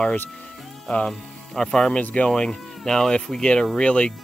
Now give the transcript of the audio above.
As our farm is going. Now, if we get a really